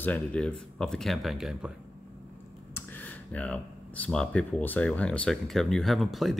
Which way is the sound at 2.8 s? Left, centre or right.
Centre.